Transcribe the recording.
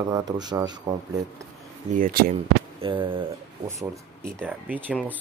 نضغط recharge complète ليتم وصول الإيداع. بيتم.